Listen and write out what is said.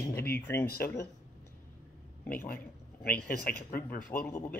A&W cream soda. Make it taste like a root beer float a little bit.